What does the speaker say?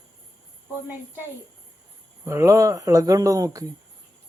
ഇപ്പൊ മെൽറ്റായി. വെള്ളം ഇളകണ്ടോ നോക്ക്.